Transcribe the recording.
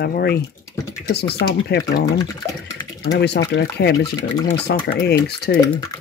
I've already put some salt and pepper on them. I know we salted our cabbage, but we want to salt our eggs too.